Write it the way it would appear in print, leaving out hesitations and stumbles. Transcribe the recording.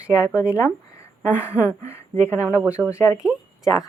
Share করে দিলাম, যেখানে আমরা বসে বসে আর কি চা।